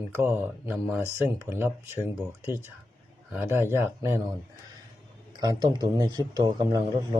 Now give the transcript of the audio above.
ก็นำมาซึ่งผลลัพธ์เชิงบวกที่หาได้ยากแน่นอน การต้มตุ๋นในคริปโตกำลังลดลง